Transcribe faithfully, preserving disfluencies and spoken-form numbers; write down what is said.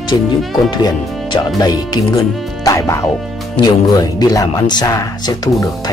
Trên những con thuyền chở đầy kim ngân, tài bảo. Nhiều người đi làm ăn xa sẽ thu được.